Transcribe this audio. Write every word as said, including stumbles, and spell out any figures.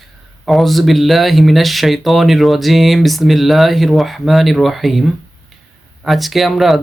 আউযু বিল্লাহি মিনাশ শাইতানির রাজিম, বিসমিল্লাহির রহমানির রহিম। আজকে আমরা।